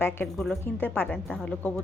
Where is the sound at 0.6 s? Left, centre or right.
Left.